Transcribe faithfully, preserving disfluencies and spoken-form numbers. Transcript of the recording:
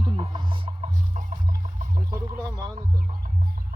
ওই সরুগুলো আমি বানানো চলবে।